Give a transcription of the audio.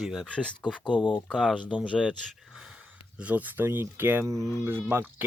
Wszystko w koło, każdą rzecz z odstojnikiem, z bakiem.